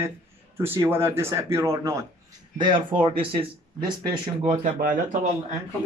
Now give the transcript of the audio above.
To see whether disappear or not. Therefore, this patient got a bilateral ankle.